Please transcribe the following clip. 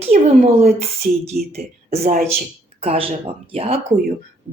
Які ви молодці, діти! Зайчик каже вам дякую.